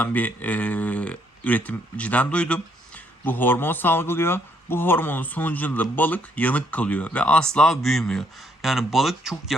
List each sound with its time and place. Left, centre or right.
0.0 s speech: centre